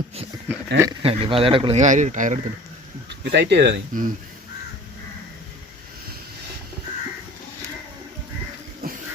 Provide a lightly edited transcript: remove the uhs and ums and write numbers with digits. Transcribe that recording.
ഇനിയിപ്പോൾ അതേ നീ കാര്യം ടയർ എടുത്തിട്ട്. നീ ടൈറ്റ് ചെയ്താ നീ? ഉം.